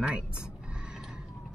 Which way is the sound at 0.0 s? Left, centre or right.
Right.